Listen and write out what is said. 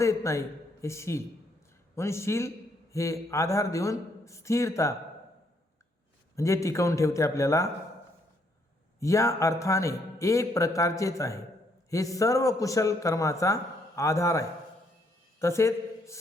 देत नाही हे शील. म्हणून शील हे आधार देऊन स्थिरता म्हणजे टिकवून ठेवते आपल्याला. या अर्थाने एक प्रकारचेच आहे. हे सर्व कुशल कर्माचा आधार आहे. तसेच.